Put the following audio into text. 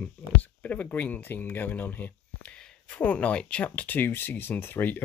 There's a bit of a green theme going on here. Fortnite Chapter 2 Season 3.